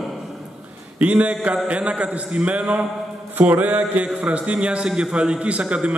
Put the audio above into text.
Είναι ένα κατεστημένο φορέα και εκφραστή μιας εγκεφαλικής ακαδημαϊκής.